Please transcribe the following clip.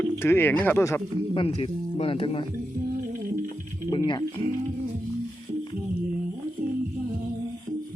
ถือเองนะครับโทรศัพท์มันสิบ่นั่นจักหน่อย เบิ่งยาก